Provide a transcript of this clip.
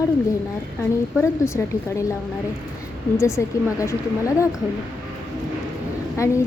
काढून घेणार आणि परत दुसऱ्या ठिकाणी लावणार आहे, जसं की मगाशी तुम्हाला दाखवलं. आणि.